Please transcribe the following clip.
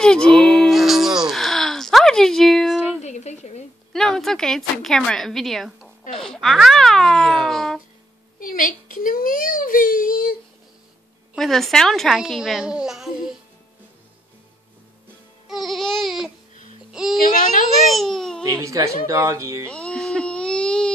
Did you? How did you? Trying to take a picture of me. No, it's okay. It's a camera, a video. Oh. You're making a movie. With a soundtrack even. Come on over. Baby's got some dog ears.